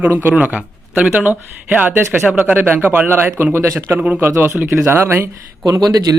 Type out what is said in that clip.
करू नका. तर मित्रांनो, हे आदेश कशा प्रकारे बँका पाळणार आहेत, कोणकोणत्या शेतकऱ्यांकडून कर्ज वसुली केली जाणार नाही, कोणकोणते जिल्हे.